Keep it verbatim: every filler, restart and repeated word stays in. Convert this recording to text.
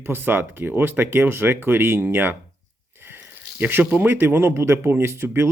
Посадки. Ось таке вже коріння. Якщо помити, воно буде повністю біле.